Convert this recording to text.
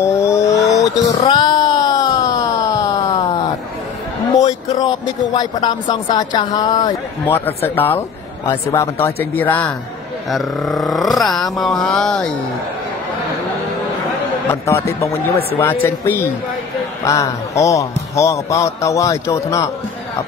ទរ៉ាតមួយក្របនេះគឺវាយផ្ដាំសង្សារចាស់ហើយ មាត់អត់សូវដល់ បាទ សេវាបន្តចេញពីរ៉ា រ៉ាមកហើយ បន្តទៀតបងវិញយសេវាចេញពីបាទ ហកបោទៅហើយចូលថ្នាក់។